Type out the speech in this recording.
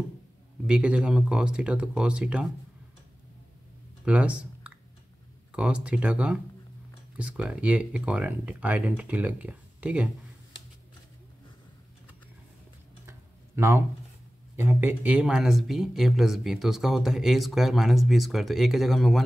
B के जगह में कॉस थीटा, तो cos theta plus cos theta का स्क्वायर, ये एक और आइडेंटिटी लग गया, ठीक है। नाउ यहाँ पे a minus b a plus b, तो उसका होता है a square minus b square, तो ए के जगह में 1।